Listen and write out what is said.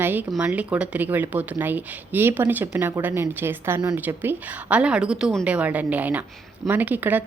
మళ్ళీ కూడా తిరిగి వెళ్ళిపోతున్నాయి. ఏ పని చెప్పినా కూడా నేను చేస్తాను అని చెప్పి అలా అడుగుతూ ఉండేవాడండి ఆయన. మనకి ఇక్కడ.